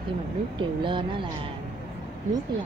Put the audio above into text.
Khi mà nước triều lên á là nước.